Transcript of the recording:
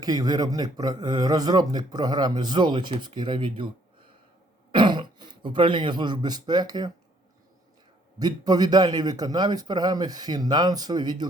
Такий виробник, розробник програми Золочівський райвідділ управління Служби безпеки, відповідальний виконавець програми фінансовий відділ.